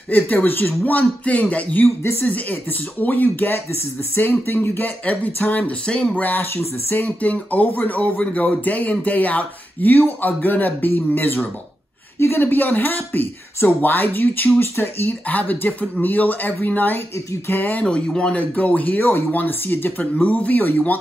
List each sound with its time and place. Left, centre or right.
0.1 s speech: left
6.5 s speech: left
7.0 s speech: left
17.8 s speech: centre; by 19.9 s left
20.2 s speech: left